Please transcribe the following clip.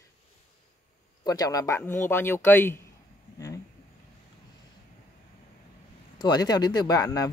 Quan trọng là bạn mua bao nhiêu cây. Đấy. Câu hỏi tiếp theo đến từ bạn là.